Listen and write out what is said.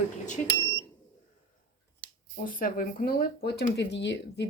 Виключить. Усе вимкнули, потім.